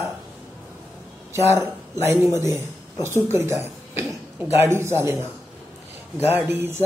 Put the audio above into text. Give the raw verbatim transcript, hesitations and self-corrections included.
चार लाईनीमध्ये प्रस्तुत करीत आहे. गाडी चालेना, गाडी.